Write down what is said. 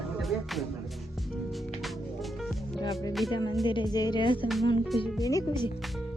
તો આપણે બીજા મંદિરે જઈ રહ્યા છે. મન ખુશી બેની ખુશી.